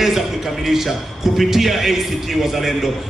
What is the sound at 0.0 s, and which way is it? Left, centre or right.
A man's voice, centre.